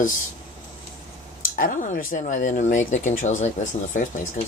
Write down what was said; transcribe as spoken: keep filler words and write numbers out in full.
I don't understand why they didn't make the controls like this in the first place, 'cause